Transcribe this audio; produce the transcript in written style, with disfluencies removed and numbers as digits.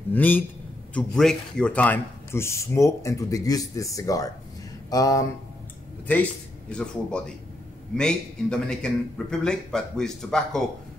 Need to break your time to smoke and to degust this cigar. The taste is a full body. Made in Dominican Republic, but with tobacco.